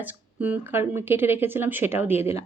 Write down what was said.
কেটে রেখেছিলাম সেটাও দিয়ে দিলাম।